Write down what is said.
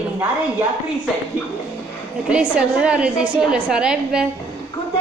Eliminare gli altri insetti. Eclisse anulare di sole sarebbe?